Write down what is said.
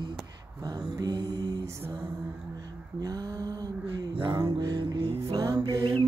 Fambisa nyangwe Nyangwe ndifambe.